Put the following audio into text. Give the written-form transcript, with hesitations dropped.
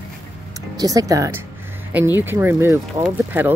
Just like that. And you can remove all of the petals.